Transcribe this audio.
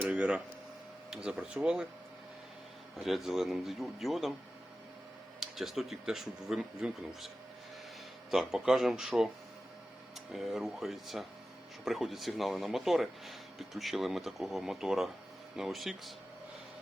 Драйвера запрацювали. Горять зеленим діодом. Частотник теж вимкнувся. Так, покажемо, що рухається, що приходять сигнали на мотори. Підключили ми такого мотора на ось X.